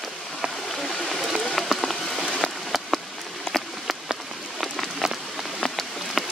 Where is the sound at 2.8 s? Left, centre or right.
Centre.